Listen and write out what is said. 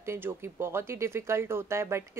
हैं, जो कि बहुत ही डिफ़िकल्ट होता है, बट।